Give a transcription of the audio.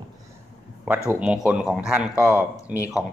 วัตถุมงคลของท่านก็มีของ